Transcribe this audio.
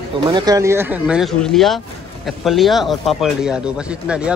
तो मैंने क्या लिया, मैंने शूज़ लिया, एप्पल लिया और पापड़ लिया, दो बस इतना लिया।